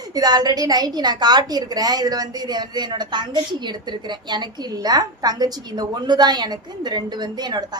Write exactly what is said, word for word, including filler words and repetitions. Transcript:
இது already nightie நான் காட்டியிருக்கிறேன். இதுல வந்து இது வந்து என்னோட தங்கச்சிக்கு எடுத்திருக்கிறேன், எனக்கு இல்ல, தங்கச்சிக்கு. இந்த ஒன்று தான் எனக்கு, இந்த ரெண்டு வந்து என்னோட.